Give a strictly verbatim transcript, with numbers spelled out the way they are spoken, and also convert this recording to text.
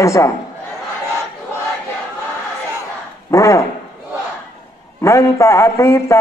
Esa. Dua. Mentaati.